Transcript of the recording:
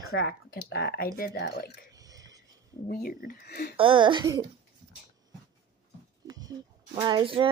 Crack, look at that. I did that like weird. Why is there?